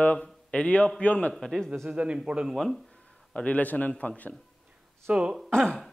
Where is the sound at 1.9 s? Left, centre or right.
Right.